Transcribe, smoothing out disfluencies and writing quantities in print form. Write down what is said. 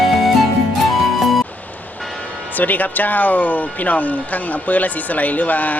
สวัสดีครับเจ้าพี่น้องทั้งอำเภอราศีสไลยหรือว่า